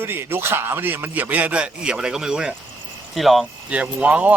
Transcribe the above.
ดูดิ ดูขามันดิ มันเหยียบไม่ได้ด้วย เหยียบอะไรก็ไม่รู้เนี่ย ที่ลอง เหยียบหัวเขา